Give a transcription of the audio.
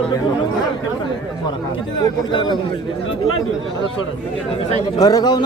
खरगाव.